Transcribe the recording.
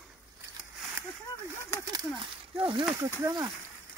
Götürebileceğim götürsün. Yok yok, götüremem.